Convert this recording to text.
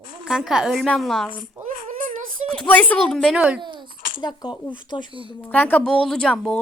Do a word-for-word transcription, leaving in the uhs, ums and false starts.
Kanka, ölmem lazım. Oğlum, bunu nasıl Kutup ayısı buldum, beni öl. Bir dakika, uf, taş buldum abi. Kanka, boğulacağım, boğulacağım.